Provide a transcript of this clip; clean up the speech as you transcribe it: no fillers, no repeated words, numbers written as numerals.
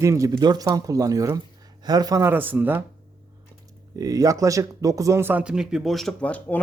Dediğim gibi 4 fan kullanıyorum. Her fan arasında yaklaşık 9-10 santimlik bir boşluk var. Ona